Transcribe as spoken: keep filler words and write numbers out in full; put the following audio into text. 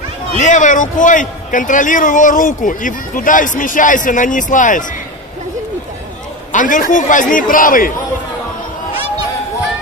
Левой рукой контролируй его руку и туда и смещайся на knee slice. Underhook возьми правый.